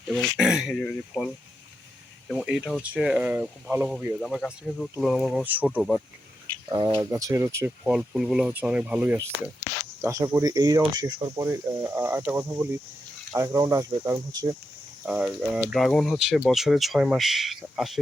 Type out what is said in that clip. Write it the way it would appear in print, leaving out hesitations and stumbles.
এবং এই যে ফল, এবং এইটা হচ্ছে খুব ভালোভাবে আমার গাছটা কিন্তু তুলনামূলক ছোটো, বাট গাছের হচ্ছে ফল ফুলগুলো হচ্ছে অনেক ভালোই আসছে। তো আশা করি এই রাউন্ড শেষ হওয়ার পরে একটা কথা বলি, আরেক রাউন্ড আসবে। কারণ হচ্ছে ড্রাগন হচ্ছে বছরে 6 মাস আসে।